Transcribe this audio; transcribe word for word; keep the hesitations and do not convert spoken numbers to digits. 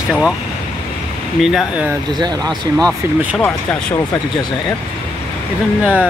مستوى ميناء الجزائر العاصمة في المشروع تاع شرفات الجزائر. إذن.